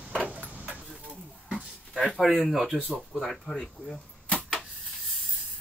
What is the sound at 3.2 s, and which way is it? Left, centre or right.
Speech, centre.